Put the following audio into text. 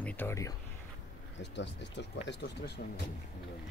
Dormitorio. Estos tres son.